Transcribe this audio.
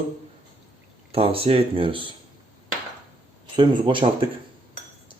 Tavsiye etmiyoruz. Suyumuzu boşalttık.